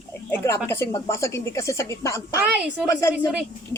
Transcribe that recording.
Eh, grabe kasi magbasag, hindi kasi sa gitna ang Ay, sorry, sorry, sorry.